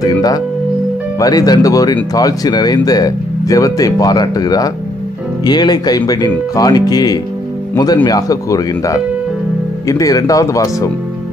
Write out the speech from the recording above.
வரி தண்டுபவரின் தாழ்ச்சி நிறைந்த ஜெபத்தை பாராட்டுகிறார். ஏழை கைம்பெண்ணின் காணிக்கையை முதன்மையாக கூறுகின்றார். இன்றைய இரண்டாவது வாசகம்.